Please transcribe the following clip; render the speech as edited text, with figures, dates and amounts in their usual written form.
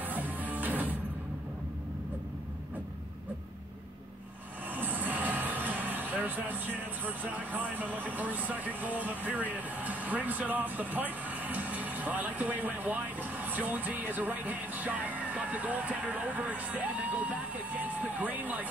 There's that chance for Zach Hyman looking for his second goal of the period. Rings it off the pipe. Well, I like the way it went wide. Jonesy is a right-hand shot. Got the goaltender to overextend and then go back against the grain like.